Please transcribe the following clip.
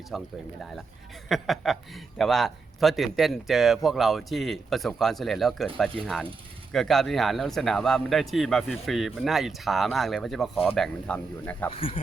ช่องตัวเองไม่ได้ละ แต่ว่าเพราะตื่นเต้นเจอพวกเราที่ประสบความสำเร็จแล้วเกิดปาฏิหาริย์เกิดการปาฏิหาริย์แล้วลักษณะว่ามันได้ที่มาฟรีๆมันน่าอิจฉามากเลยว่าจะมาขอแบ่งมันทำอยู่นะครับ